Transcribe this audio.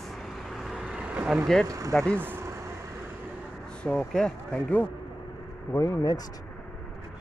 And gate, that is. So okay, thank you. Going next.